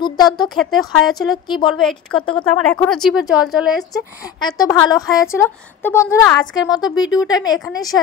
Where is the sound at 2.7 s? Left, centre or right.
Centre.